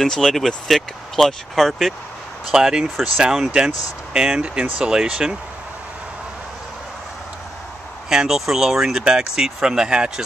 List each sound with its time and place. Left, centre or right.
0.0 s speech: centre
2.4 s speech: centre
8.1 s speech: centre